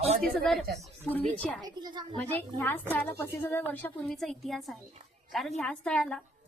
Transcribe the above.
35,000 पूर्वीची आहे. म्हणजे ह्या स्थळाला 35,000 वर्षापूर्वीचा इतिहास आहे, कारण ह्या स्थळाला.